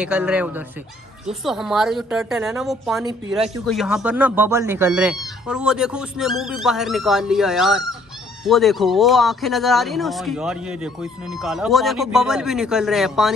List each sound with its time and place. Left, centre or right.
0.0 s speech: centre